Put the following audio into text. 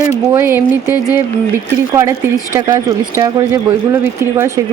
বই এমনিতে যে বিক্রি করে 30 টাকা 40 টাকা করে যে বইগুলো বিক্রি করে সেগুলো।